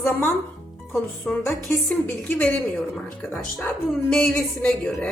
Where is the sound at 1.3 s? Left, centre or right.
Centre.